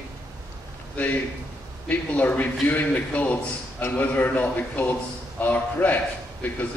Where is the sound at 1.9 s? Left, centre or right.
Centre.